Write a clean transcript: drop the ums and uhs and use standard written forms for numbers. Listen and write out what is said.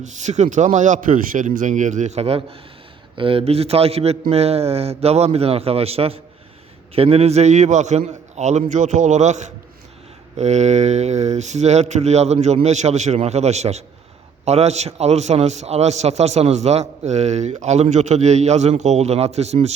Sıkıntı ama yapıyoruz işte elimizden geldiği kadar. Bizi takip etmeye devam edin arkadaşlar. Kendinize iyi bakın. Alımcı Oto olarak size her türlü yardımcı olmaya çalışırım arkadaşlar. Araç alırsanız, araç satarsanız da Alımcı Oto diye yazın Google'dan adresimiz.